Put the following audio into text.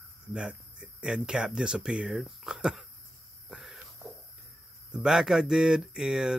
That end cap disappeared. The back I did in